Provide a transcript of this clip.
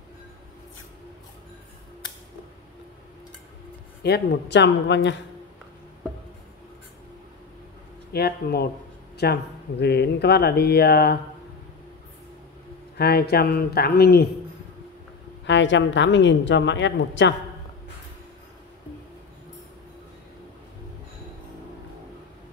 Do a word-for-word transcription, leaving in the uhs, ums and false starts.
S một trăm các bác nhá. S một trăm gửi đến các bác là đi uh, hai trăm tám mươi nghìn, hai trăm tám mươi nghìn cho mã S một trăm.